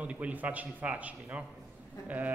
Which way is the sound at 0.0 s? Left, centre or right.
Centre.